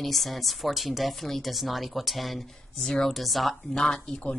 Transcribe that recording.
Any sense. 14 definitely does not equal 10. 0 does not equal